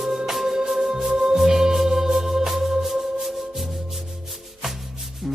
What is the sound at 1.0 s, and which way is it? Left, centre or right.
Music, centre.